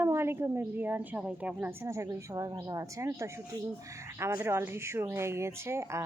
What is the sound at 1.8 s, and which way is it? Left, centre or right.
A woman's voice, right.